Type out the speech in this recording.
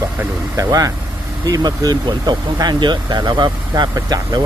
เกาะขนุน แต่ว่าที่เมื่อคืนฝนตกค่อนข้างเยอะ แต่เราก็ทราบประจักษ์แล้ว